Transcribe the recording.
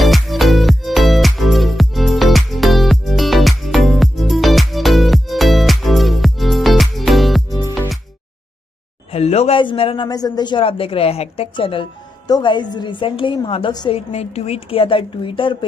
Hello guys, मेरा नाम है संदेश और आप देख रहे हैं हैकटेक चैनल। तो गाइज रिसेंटली माधव सेठ ने ट्वीट किया था ट्विटर पे।